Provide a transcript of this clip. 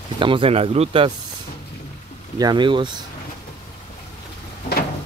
Estamos en las grutas, ya amigos.